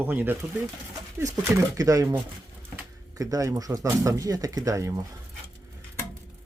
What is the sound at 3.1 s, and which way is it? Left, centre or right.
Speech, right.